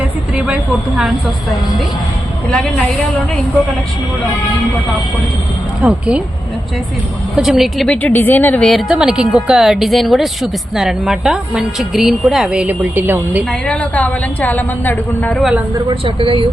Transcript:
3/4 hands వస్తాయండి. ఇలాగే నైరాలోనే ఇంకో కలెక్షన్ కూడా ఉంది. ఇంకో టాప్ కూడా చూపిద్దాం. ఇది వచ్చేసి ఇదిగోండి. కొంచెం little bit designer వేర్తో మనకి ఇంకొక డిజైన్ కూడా చూపిస్తున్నారు అనమాట. మంచి గ్రీన్ కూడా అవైలబిలిటీలో ఉంది. నైరాలో కావాలని చాలా మంది అడుగున్నారు. వాళ్ళందరూ కూడా చక్కగా.